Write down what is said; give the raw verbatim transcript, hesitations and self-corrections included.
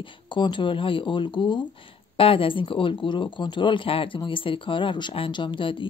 کنترل های الگو. بعد از اینکه الگو رو کنترل کردیم و یه سری کارا روش انجام دادیم.